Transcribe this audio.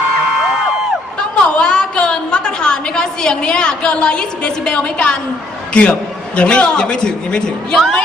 ต้องบอกว่าเกินมาตรฐานไหมคะเสียงเนี่ย เกิน 120 เดซิเบลไหมกัน เกือบยังไม่ เกือบ ยังไม่ถึงยังไม่ถึง ยังไม่